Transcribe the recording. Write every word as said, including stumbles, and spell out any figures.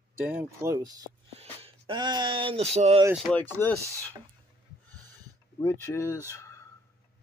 Damn close. And the size like this, which is